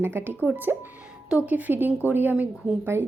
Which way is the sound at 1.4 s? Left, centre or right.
Right.